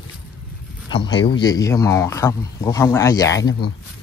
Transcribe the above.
Không hiểu gì mò không, cũng không có ai dạy nữa.